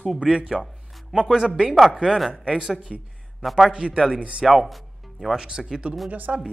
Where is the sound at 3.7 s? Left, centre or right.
Centre.